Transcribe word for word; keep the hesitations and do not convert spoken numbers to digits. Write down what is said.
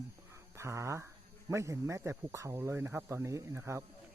ผาไม่เห็นแม้แต่ภูเขาเลยนะครับ ตอนนี้นะครับ